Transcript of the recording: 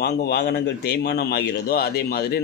வாங்கும் வாகனங்கள் தேய்மானம் ஆகிறதோ அதே மாதிரி.